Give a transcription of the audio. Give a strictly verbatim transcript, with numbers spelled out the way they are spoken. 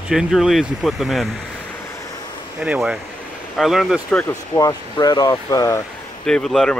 Gingerly as you put them in. Anyway, I learned this trick of squashed bread off uh, David Letterman.